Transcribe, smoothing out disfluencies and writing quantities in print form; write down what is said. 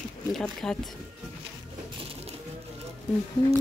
Gratte gratte.